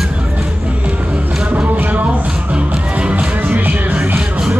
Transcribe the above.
Zde prodlouženo. Nesmíš.